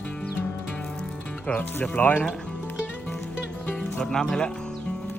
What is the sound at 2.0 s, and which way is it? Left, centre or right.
Speech, left.